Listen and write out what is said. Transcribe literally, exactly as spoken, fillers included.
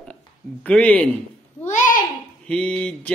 Green. Green. Hijau.